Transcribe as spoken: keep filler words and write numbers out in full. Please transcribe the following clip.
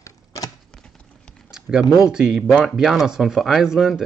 We got Multi, Bjarnason for Iceland.